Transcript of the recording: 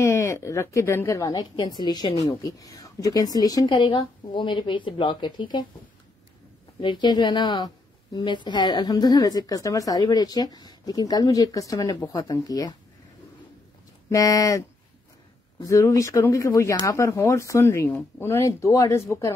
रख के डन करवाना है कि कैंसिलेशन नहीं होगी। जो कैंसिलेशन करेगा वो मेरे पेज से ब्लॉक है, ठीक है। लड़कियां जो है ना, मैं अल्हम्दुलिल्लाह वैसे कस्टमर सारे बड़े अच्छे हैं, लेकिन कल मुझे एक कस्टमर ने बहुत तंग किया है। मैं जरूर विश करूंगी कि वो यहाँ पर हों और सुन रही हूँ। उन्होंने 2 ऑर्डर्स बुक करवा।